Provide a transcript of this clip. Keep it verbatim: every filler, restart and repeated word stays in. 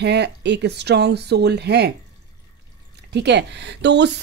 हैं, एक strong soul हैं, ठीक है। तो उस।